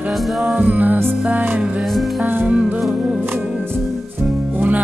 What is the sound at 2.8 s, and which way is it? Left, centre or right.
Music, centre.